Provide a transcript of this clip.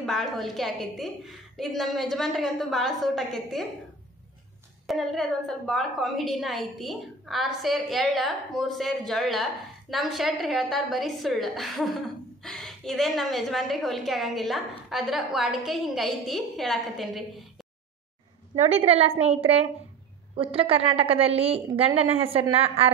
ಭಾಳ ಹೋಲಿಕೆ ಆಕೈತಿ. ಇದು ನಮ್ಮ ಯಜಮಾನ್ರಿಗಂತೂ ಭಾಳ ಸೂಟ್ ಆಕೈತಿ. ಏನಲ್ರಿ, ಅದೊಂದು ಸ್ವಲ್ಪ ಭಾಳ ಕಾಮಿಡಿನ ಐತಿ. 6 ಸೇರ್ ಎಳ್ಳ 3 ಸೇರ್ ಜೊಳ್ಳ, ನಮ್ಮ ಶೆಟ್ರು ಹೇಳ್ತಾರೆ ಬರೀ ಸುಳ್ಳು. ಇದೇನು ನಮ್ಮ ಯಜಮಾನ್ರಿಗೆ ಹೋಲಿಕೆ ಆಗಂಗಿಲ್ಲ, ಅದ್ರ ವಾಡಿಕೆ ಹಿಂಗೈತಿ ಹೇಳಾಕತ್ತೇನ್ರಿ. ನೋಡಿದ್ರಲ್ಲ ಸ್ನೇಹಿತರೆ, ಉತ್ತರ ಕರ್ನಾಟಕದಲ್ಲಿ ಗಂಡನ ಹೆಸರನ್ನ.